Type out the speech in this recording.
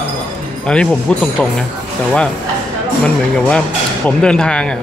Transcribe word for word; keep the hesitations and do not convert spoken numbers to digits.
อันนี้ผมพูดตรงๆนะ แต่ว่า มันเหมือนกับว่าผมเดินทางอ่ะ